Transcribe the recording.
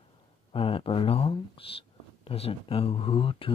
Where it belongs, doesn't know who to.